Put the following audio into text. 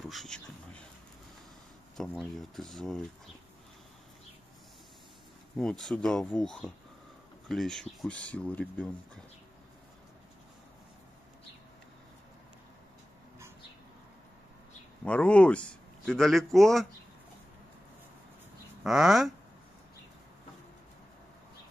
Рушечка моя, та моя ты зайка. Ну вот сюда в ухо клещ укусил ребенка. Марусь, ты далеко? А?